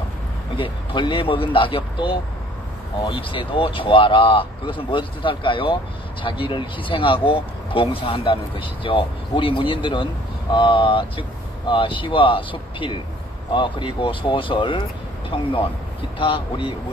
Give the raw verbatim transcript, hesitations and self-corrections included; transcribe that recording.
이게 벌레 먹은 낙엽도 어, 잎새도 좋아라. 그것은 무엇을 뜻할까요? 자기를 희생하고 봉사한다는 것이죠. 우리 문인들은 어, 즉 어, 시와 수필, 어, 그리고 소설, 평론, 기타 우리.